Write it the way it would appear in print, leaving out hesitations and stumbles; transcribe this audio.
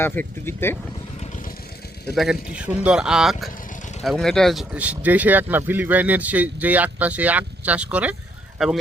ফ্যাক্টরিতে। দেখেন কি সুন্দর আখ, এবং এটা যে সেই আখ না, ফিলিপাইনের সেই যে আখটা, সেই আখ চাষ করে এবং।